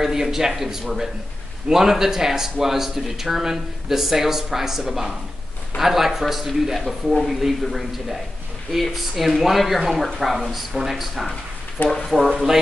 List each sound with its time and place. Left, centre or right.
0.0 s speech: centre